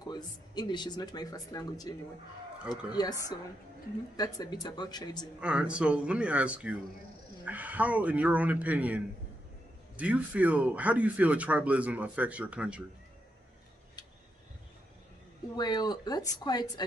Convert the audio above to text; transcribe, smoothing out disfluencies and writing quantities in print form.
Because English is not my first language anyway. Okay. Yeah, so that's a bit about tribes in All right, so let me ask you, how, in your own opinion, how do you feel tribalism affects your country? Well, that's quite a